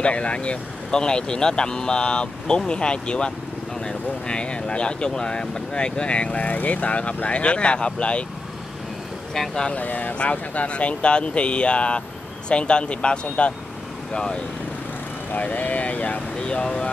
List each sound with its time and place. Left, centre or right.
0.0 s speech: left
0.9 s speech: centre
9.3 s speech: centre
9.7 s speech: left
10.1 s speech: left
15.3 s speech: left
16.4 s speech: left